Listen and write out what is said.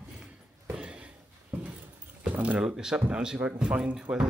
I'm going to look this up now and see if I can find whether